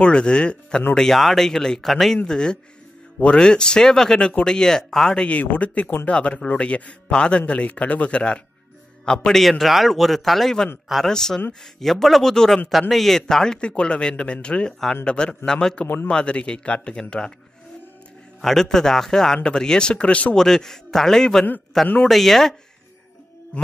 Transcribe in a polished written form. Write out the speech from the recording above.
அப்பொழுது தன்னுடைய ஆடைகளை கனைந்து ஒரு சேவகனுக்குடைய ஆடையை உடுத்தி கொண்டு அவர்களுடைய பாதங்களை கழுவுகிறார். அப்படியென்றால் ஒரு தலைவன், அரசன் எவ்வளவு தூரம் தன்னையே தாழ்த்தி கொள்ள வேண்டும் என்று ஆண்டவர் நமக்கு முன்மாதிரியை காட்டுகின்றார். அடுத்ததாக ஆண்டவர் இயேசு கிறிஸ்து ஒரு தலைவன் தன்னுடைய